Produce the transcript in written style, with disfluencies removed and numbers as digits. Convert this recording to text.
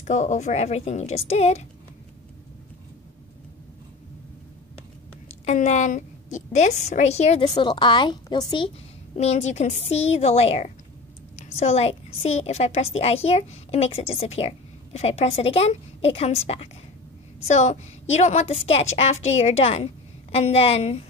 Go over everything you just did. And then this right here, this little eye, you'll see, means you can see the layer. So like, see, if I press the eye here, it makes it disappear. If I press it again, it comes back. So you don't want the sketch after you're done and then